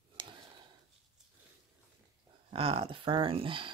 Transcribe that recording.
Ah, the fern.